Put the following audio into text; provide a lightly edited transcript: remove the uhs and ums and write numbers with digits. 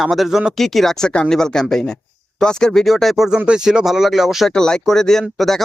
আমাদের জন্য কি কি রাখছে কার্নিভাল ক্যাম্পেইনে। তো আজকের ভিডিওটা এই পর্যন্তই ছিল, ভালো লাগলে অবশ্যই একটা লাইক করে দিন। তো দেখা।